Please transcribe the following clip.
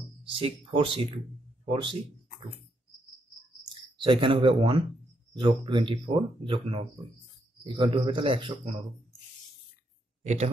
6 4 C 2, 4 C 2। So এখানে হবে 1 যোগ 24 যোগ 90 ইকুয়াল টু হবে তাহলে 115। এটা।